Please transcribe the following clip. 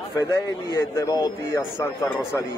Fedeli e devoti a Santa Rosalia.